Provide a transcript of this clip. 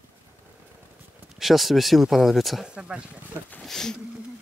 Сейчас тебе силы понадобятся. Собачка.